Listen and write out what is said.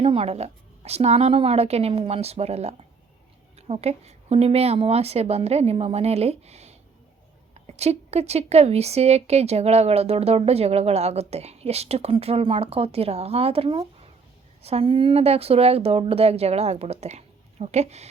ಏನೂ ಮಾಡಲ್ಲ, ಸ್ನಾನನೂ ಮಾಡೋಕ್ಕೆ ನಿಮ್ಗೆ ಮನಸ್ಸು ಬರೋಲ್ಲ. ಓಕೆ, ಹುಣ್ಣಿಮೆ ಅಮಾವಾಸ್ಯೆ ಬಂದರೆ ನಿಮ್ಮ ಮನೇಲಿ ಚಿಕ್ಕ ಚಿಕ್ಕ ವಿಷಯಕ್ಕೆ ಜಗಳಗಳು, ದೊಡ್ಡ ದೊಡ್ಡ ಜಗಳಗಳಾಗುತ್ತೆ. ಎಷ್ಟು ಕಂಟ್ರೋಲ್ ಮಾಡ್ಕೋತೀರ, ಆದ್ರೂ ಸಣ್ಣದಾಗಿ ಶುರುವಾಗಿ ದೊಡ್ಡದಾಗಿ ಜಗಳ ಆಗಿಬಿಡುತ್ತೆ. ಓಕೆ.